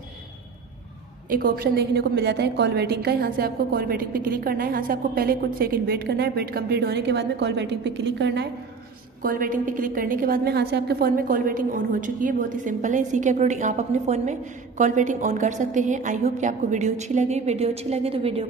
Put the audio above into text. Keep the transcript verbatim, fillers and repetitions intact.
एक ऑप्शन देखने को मिल जाता है कॉल वेटिंग का। यहाँ से आपको कॉल वेटिंग पे क्लिक करना है। यहाँ से आपको पहले कुछ सेकंड वेट करना है। वेट कंप्लीट होने के बाद में कॉल वेटिंग पे क्लिक करना है। कॉल वेटिंग पे क्लिक करने के बाद में यहाँ से आपके फ़ोन में call waiting on हो चुकी है। बहुत ही सिंपल है। इसी के अकॉर्डिंग आप अपने फ़ोन में call waiting on कर सकते हैं। I hope कि आपको वीडियो अच्छी लगे। वीडियो अच्छी लगे तो वीडियो।